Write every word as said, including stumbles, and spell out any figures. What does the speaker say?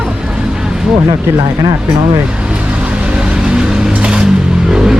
โอ้เรากินหลายขนาดพี่น้องเลย